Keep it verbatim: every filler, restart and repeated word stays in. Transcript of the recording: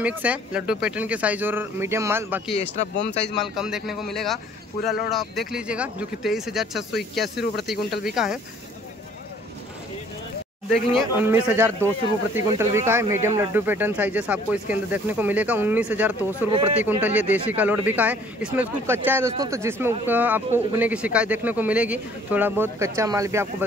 Mix है, Laddu pattern के size और मीडियम माल, बाकी एक्स्ट्रा बम साइज माल कम देखने को मिलेगा। पूरा लोड आप देख लीजिएगा, जो कि तेईस हज़ार छः सौ इक्यासी रुपये प्रति क्विंटल बिका है। देखेंगे उन्नीस हज़ार दो सौ रुपये प्रति क्विंटल बिका है। मीडियम लड्डू पैटर्न साइजेस आपको इसके अंदर देखने को मिलेगा। उन्नीस हज़ार दो सौ रुपये प्रति क्विंटल ये देसी का लोड बिका है। इसमें कुछ कच्चा है दोस्तों, तो जिसमें आपको उगने की शिकायत देखने को मिलेगी, थोड़ा बहुत कच्चा माल भी आपको।